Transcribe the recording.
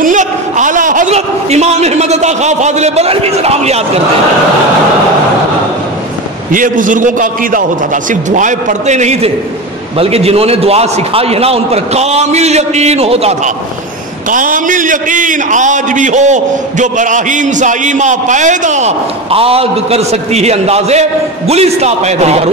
सुन्नत आला हजरत इमाम अहमद रज़ा खां फाजिल बरेलवी से नाम याद करते हैं। ये बुजुर्गों का अकीदा होता था, सिर्फ दुआएं पढ़ते नहीं थे बल्कि जिन्होंने दुआ सिखाई है ना उन पर कामिल यकीन होता था। कामिल यकीन आज भी हो जो बराहीम सा ईमा पैदा आग कर सकती है अंदाजे गुलिस्ता पैदा।